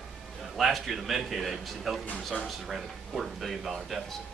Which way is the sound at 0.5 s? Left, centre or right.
Centre.